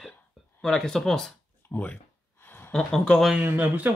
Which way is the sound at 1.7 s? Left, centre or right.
Left.